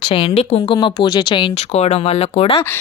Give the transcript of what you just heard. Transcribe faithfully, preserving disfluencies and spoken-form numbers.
చేయండి. కుంకుమ పూజ చేయించుకోవడం వల్ల కూడా.